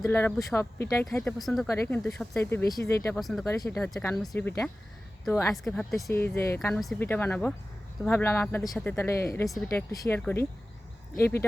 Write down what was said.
আব্দুল্লাহ আব্বু সব পিঠাই খাইতে পছন্দ করে, কিন্তু সবচাইতে বেশি যেটা পছন্দ করে সেটা হচ্ছে কানমুসরি পিঠা। তো আজকে ভাবতেছি যে কানমুসরি পিঠা বানাবো। তো ভাবলাম আপনাদের সাথে তাহলে রেসিপিটা একটু শেয়ার করি। এই পিঠা।